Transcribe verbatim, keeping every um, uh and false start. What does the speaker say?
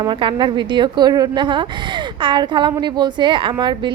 আমার কান্নার ভিডিও করো না। আর খালামুনি বলছে আমার।